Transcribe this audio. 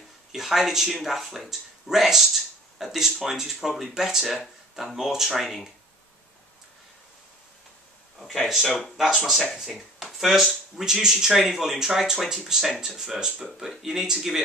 You're a highly tuned athlete. Rest at this point is probably better than more training. Okay, so that's my second thing. First, reduce your training volume. Try 20% at first, but you need to give it